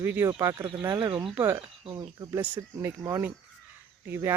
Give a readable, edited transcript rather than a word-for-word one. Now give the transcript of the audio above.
Video பார்க்குறதுனால ரொம்ப உங்களுக்கு பிளஸ்ஸு. இன்றைக்கி மார்னிங், இன்றைக்கி.